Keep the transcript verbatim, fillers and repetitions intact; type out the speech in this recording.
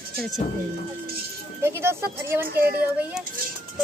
चलो। देखिए दोस्तों, फरिया बन के रेडी हो गई है। तो।